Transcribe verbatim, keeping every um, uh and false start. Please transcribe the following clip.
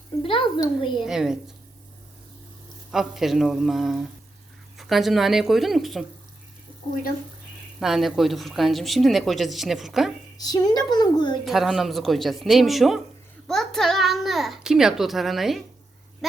Biraz koyayım. Evet. Aferin oğluma. Furkancığım, naneyi koydun mu kuzum? Koydum. Nane koydu Furkancığım. Şimdi ne koyacağız içine Furkan? Şimdi bunu koyacağız. Tarhanamızı koyacağız. Neymiş o? Bu tarhana. Kim yaptı o tarhanayı?